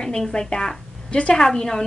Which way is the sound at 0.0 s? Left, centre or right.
Centre.